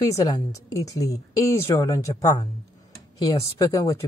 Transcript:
Switzerland, Italy, Israel and Japan. He has spoken with